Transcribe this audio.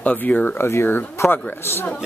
of your progress.